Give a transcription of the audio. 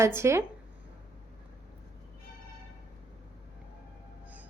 আছে।